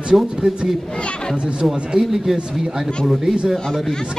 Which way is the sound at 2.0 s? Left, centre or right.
Centre.